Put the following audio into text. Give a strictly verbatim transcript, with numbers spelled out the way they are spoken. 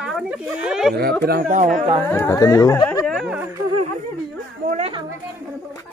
Ya pirang tahun ta. Air batin yuk.